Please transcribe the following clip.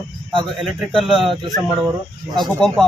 ಹಾಗೂ ಎಲೆಕ್ಟ್ರಿಕಲ್ ಕೆಲಸ ಮಾಡುವವರು ಹಾಗೂ ಪಂಪ್.